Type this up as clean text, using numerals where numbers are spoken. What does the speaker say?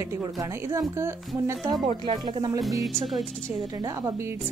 കെട്ടി കൊടുക്കുകയാണ്. ഇത് നമുക്ക് മുന്നത്തെ ബോട്ടിലാട്ടിലൊക്കെ നമ്മൾ ബീഡ്സ് ഒക്കെ വെച്ചിട്ട് ചെയ്തിട്ടുണ്ട്. അപ്പോൾ ബീഡ്സ്